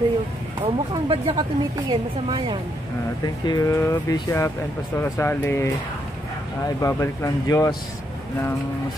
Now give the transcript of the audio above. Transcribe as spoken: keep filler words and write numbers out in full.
Yung, oh, mukhang ba't ka tumitingin? Masama yan. Ah, thank you, Bishop and Pastor Sally. Ah, ibabalik ng Diyos ng.